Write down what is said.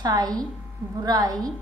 अच्छाई, बुराई।